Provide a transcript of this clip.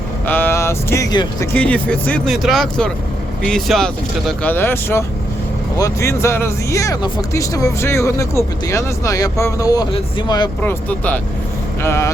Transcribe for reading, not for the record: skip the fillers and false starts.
А скільки? Такий дефіцитний трактор, 50 така, да, що от він зараз є, але фактично ви вже його не купите. Я не знаю, я, певно, огляд знімаю просто так.